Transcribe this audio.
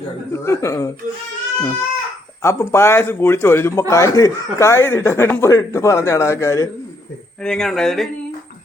അപ്പൊ പായസം കുടിച്ചു പോയി. ചുമ്മാ കായ് കായ് നമ്പർ ഇട്ട് പറഞ്ഞാടാ ആ കാര്യം. എങ്ങനെ ഉണ്ടായതടി?